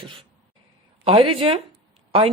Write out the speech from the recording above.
Ayrıca aynı